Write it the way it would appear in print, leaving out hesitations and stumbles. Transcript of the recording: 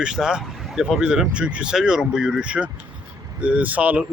Daha yapabilirim. Çünkü seviyorum bu yürüyüşü. Sağlıklı.